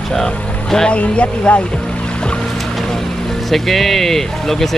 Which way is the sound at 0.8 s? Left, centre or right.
Left.